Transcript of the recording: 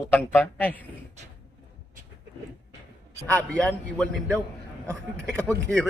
Utang pa. Ay. Sabi yan, iwal nindo. Hindi ka maghiro.